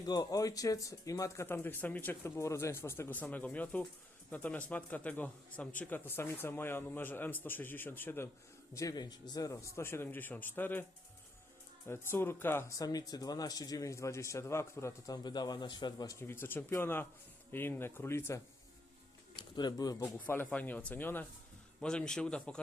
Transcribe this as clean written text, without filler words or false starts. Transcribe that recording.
Jego ojciec i matka tamtych samiczek to było rodzeństwo z tego samego miotu. Natomiast matka tego samczyka to samica moja o numerze M167 9 0 174. Córka samicy 12 9 22, która to tam wydała na świat właśnie wiceczempiona i inne królice, które były w Boguchwale fajnie ocenione. Może mi się uda pokazać.